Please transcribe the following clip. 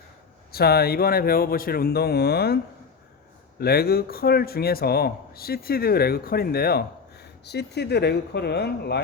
자, 이번에 배워보실 운동은 leg curl 중에서 seated leg curl인데요. Seated leg curl은